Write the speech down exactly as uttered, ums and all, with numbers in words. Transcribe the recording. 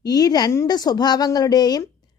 ഈ രണ്ട് സ്വഭാവങ്ങളുടെയും.